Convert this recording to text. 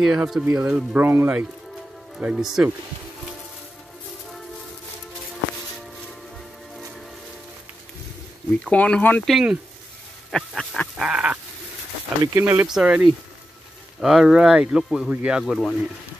Here have to be a little brown like the silk. We corn hunting. I'm licking my lips already. All right, look what we got, a good one here.